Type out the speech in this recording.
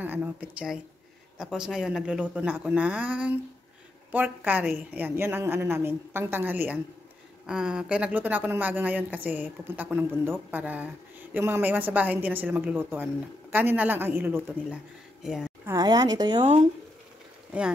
Ano, pechay. Tapos ngayon, nagluluto na ako ng pork curry. Ayan, yun ang ano namin, pangtanghalian. Kaya nagluto na ako ng maaga ngayon kasi pupunta ako ng bundok para yung mga maiwan sa bahay, hindi na sila magluluto. Ano, kanin na lang ang iluluto nila. Ayan. Ayan, ito yung, ayan.